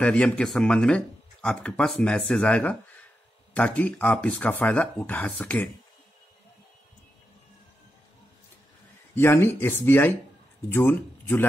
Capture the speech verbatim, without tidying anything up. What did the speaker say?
के संबंध में आपके पास मैसेज आएगा ताकि आप इसका फायदा उठा सकें। यानी S B I June July.